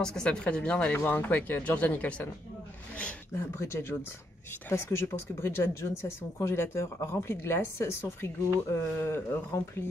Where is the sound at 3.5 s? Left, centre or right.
Left.